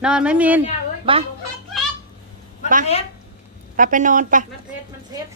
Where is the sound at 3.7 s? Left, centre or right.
Right.